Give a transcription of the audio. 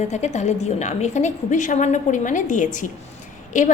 থাকে তাহলে দিও না। আমি এখানে খুবই সামান্য পরিমাণে দিয়েছি। এবার।